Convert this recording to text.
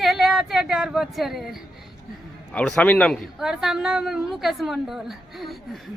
ছেলে আছে 1.5 বছরের। আর ওর স্বামীর নাম কি? ওর সামনে মুকেশ মন্ডল।